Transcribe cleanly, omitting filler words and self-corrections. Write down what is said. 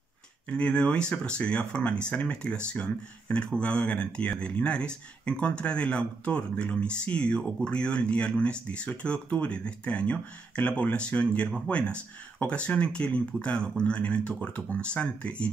El día de hoy se procedió a formalizar investigación en el Juzgado de Garantía de Linares en contra del autor del homicidio ocurrido el día lunes 18 de octubre de este año en la población Yerbas Buenas, ocasión en que el imputado con un elemento cortopunzante.